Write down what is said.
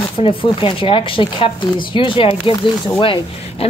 From the food pantry. I actually kept these. Usually I give these away. And